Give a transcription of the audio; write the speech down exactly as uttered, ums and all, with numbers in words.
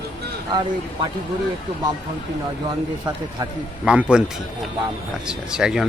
আর এই পার্টি করি, একটু বামপন্থী নজওয়ানদের সাথে থাকি। বামপন্থী। হ্যাঁ, বাম। আচ্ছা আচ্ছা, একজন।